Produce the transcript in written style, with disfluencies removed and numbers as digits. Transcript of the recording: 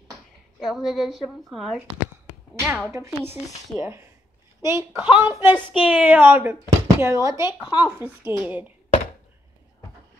They also did some cars. Now the police is here. They confiscated all of them. Here's what they confiscated.